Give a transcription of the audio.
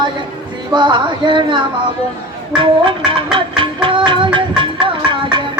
சிவாய நம ஓம். ஓம் நம சிவாய சிவாய.